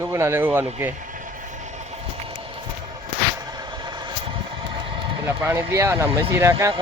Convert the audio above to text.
લુગડા લેવાનું કે પેલા પાણી દે અને મસીરા કાં.